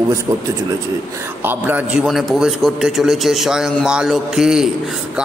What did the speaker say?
প্রবেশ করতে চলেছে। আপনার জীবনে প্রবেশ করতে চলেছে স্বয়ং মা লক্ষ্মী।